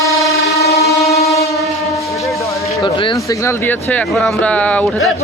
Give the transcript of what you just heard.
তো train signal দিয়েছে, এখন আমরা উঠে যাচ্ছি।